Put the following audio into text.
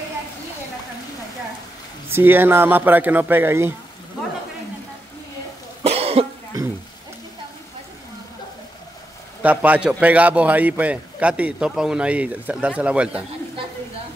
Sí, es nada más para que no pegue ahí. Está Pacho, pega vos ahí, pues. Katy, topa uno ahí, darse la vuelta.